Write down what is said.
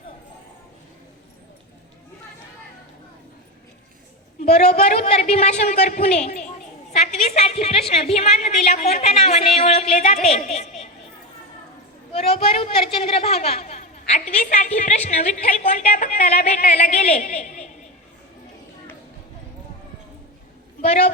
बरोबर उत्तर भीमाशंकर, पुणे. सातवीसाठी प्रश्न, भीमा नदीला कोणत्या नावाने ओळखले जाते? बरोबर उत्तर चंद्रभागा. आठवीसाठी प्रश्न, विठ्ठल कोणत्या भक्ताला भेटायला गेले? बरोबर.